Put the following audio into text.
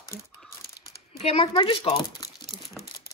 Okay, Mark, just go.